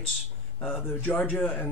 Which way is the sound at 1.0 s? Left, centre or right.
Left.